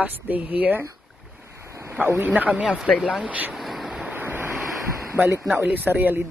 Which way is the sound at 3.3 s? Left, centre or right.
Right.